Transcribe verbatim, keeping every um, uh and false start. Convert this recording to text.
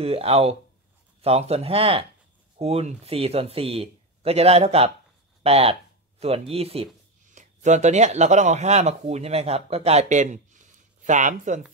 คือเอา สองส่วนห้าคูณสี่ส่วนสี่ก็จะได้เท่ากับแปดส่วนยี่สิบ ส่วนตัวนี้เราก็ต้องเอาห้ามาคูณใช่ไหมครับ ก็กลายเป็น สามส่วน